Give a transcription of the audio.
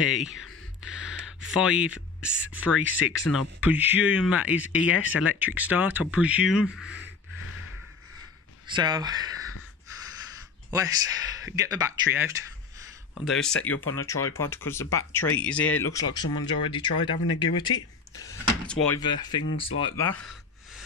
P536, and I presume that is ES, electric start, I presume. So let's get the battery out. I'll do is set you up on a tripod because the battery is here. It looks like someone's already tried having a go at it. That's why the things like that.